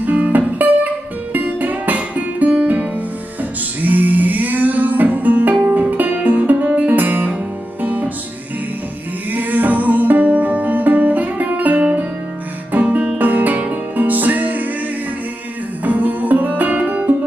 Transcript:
See you, see you, see you.